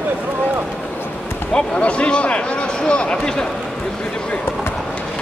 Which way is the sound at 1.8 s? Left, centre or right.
Left.